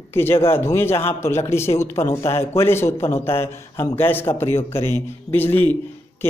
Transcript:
की जगह धुएं जहाँ पर लकड़ी से उत्पन्न होता है, कोयले से उत्पन्न होता है, हम गैस का प्रयोग करें। बिजली के।